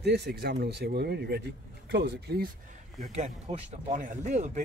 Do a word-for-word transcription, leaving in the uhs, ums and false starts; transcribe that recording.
This examiner will say, well, when you're ready, close it please. You again push the bonnet a little bit.